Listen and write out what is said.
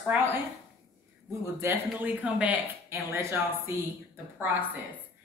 Sprouting, we will definitely come back and let y'all see the process.